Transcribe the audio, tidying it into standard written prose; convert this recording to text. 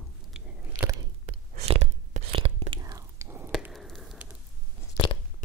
Sleep, sleep, sleep now. Sleep.